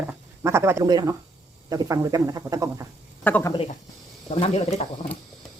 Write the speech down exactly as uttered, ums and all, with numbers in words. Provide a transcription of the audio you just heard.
มาค่ะไปว่าจะลงเลยนะคะเนาะ เราปิดฟังเลยแป๊บนึงนะคะขอตั้งกล้องก่อนค่ะตั้งกล้องทำกันเลยค่ะเราน้ำเยอะเราจะได้ตักออกนะคะ